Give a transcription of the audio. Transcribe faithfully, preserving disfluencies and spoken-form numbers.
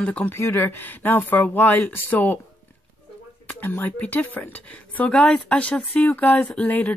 The computer now for a while, so it might be different. So guys, I shall see you guys later.